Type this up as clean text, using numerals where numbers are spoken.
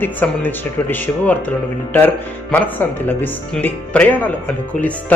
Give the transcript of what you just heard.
సంబంధించినటువంటి శుభవార్తలను వింటారు. మనశ్శాంతి లభిస్తుంది. ప్రయాణాలు అనుకూలిస్తాయి.